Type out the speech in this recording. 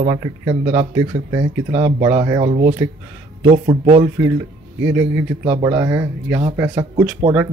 Market के अंदर आप देख सकते हैं कितना बड़ा है, ऑलमोस्ट एक दो football field area के जितना बड़ा है। यहाँ पे ऐसा कुछ प्रोडक्ट।